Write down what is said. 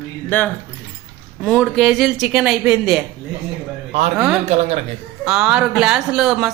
3 కేజీలు చికెన్ అయిపోయింది. 6 కేజీలు కలంగరకాయ. 6 గ్లాసులు.